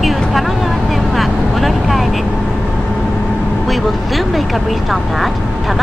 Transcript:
急多摩川線はお乗り換えです。 We will soon make a brief stop at